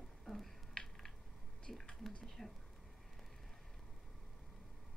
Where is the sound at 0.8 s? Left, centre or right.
Left.